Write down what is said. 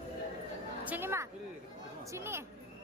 ಚಿನ್ನಿಮಾ, ಚಿನ್ನಿ.